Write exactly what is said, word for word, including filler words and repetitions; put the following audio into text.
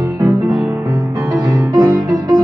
(no speech)